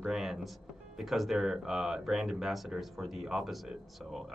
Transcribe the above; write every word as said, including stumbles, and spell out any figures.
Brands because they're uh, brand ambassadors for the opposite. So.